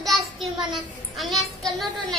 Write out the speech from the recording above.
Ice cream বানাই। আমি আজকে নতুন।